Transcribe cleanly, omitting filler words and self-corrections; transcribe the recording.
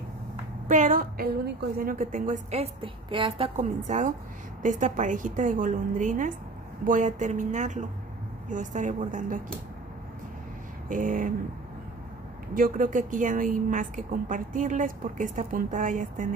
Pero el único diseño que tengo es este, que ya está comenzado, de esta parejita de golondrinas. Voy a terminarlo. Yo estaré bordando aquí. Yo creo que aquí ya no hay más que compartirles porque esta puntada ya está en